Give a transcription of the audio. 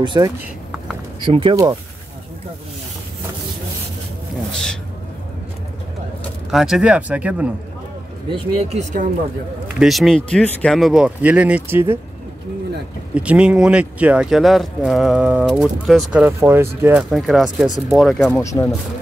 Qo'ysak, shumka bor. Yaxshi. Qancha deyapsiz aka buni? 5200 kam bor deyapti. 5200 kami bor. Yili nechi edi? 2012. 2012 akalar, 30-40% ga yaqin kraskasi bor ekan mashinani.